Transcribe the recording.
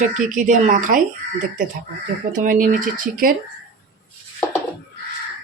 কী কী দিয়ে মাখাই দেখতে থাকো। তো প্রথমে নিয়ে নিচ্ছি চিকেন।